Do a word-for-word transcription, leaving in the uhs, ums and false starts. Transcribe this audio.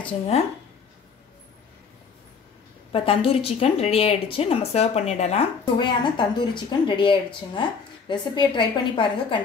இப்போ tandoori chicken ready ஆயிடுச்சு. நம்ம சர்வ் பண்ணிடலாம். சுவையான தந்தூரி சிக்கன் ரெடி ஆயிடுச்சுங்க. ரெசிபியை ட்ரை பண்ணி பாருங்கள்.